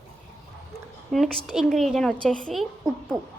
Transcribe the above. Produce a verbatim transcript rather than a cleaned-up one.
Next ingredient వచ్చేసి ఉప్పు.